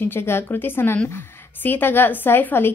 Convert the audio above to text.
పోషించగా Kriti Sanon సీతగా, Saif Ali.